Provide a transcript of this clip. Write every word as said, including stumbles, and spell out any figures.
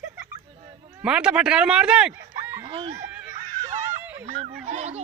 मार दे फटकार मार दे।